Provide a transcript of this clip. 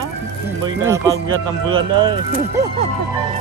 Mình là bà Nguyệt làm vườn đây.